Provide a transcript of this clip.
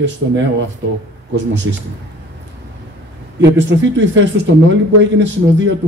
Στο νέο αυτό κοσμοσύστημα. Η επιστροφή του Ηφαίστου στον Όλυμπο έγινε συνοδεία του.